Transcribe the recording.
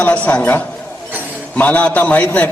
मला सांगा, मला आता माहित नाही.